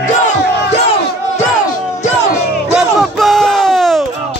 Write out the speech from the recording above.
Go, go, go, go!